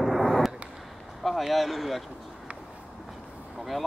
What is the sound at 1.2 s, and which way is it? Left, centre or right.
Speech, centre.